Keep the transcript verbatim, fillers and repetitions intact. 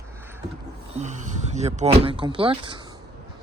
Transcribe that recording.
Є повний комплект.